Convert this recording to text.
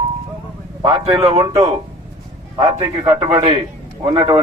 పార్టీలో ఉంటూ పార్టీకి కట్టుబడి ఉన్నటువంటి.